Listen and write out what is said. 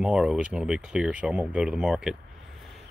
Tomorrow is going to be clear, so I'm going to go to the market.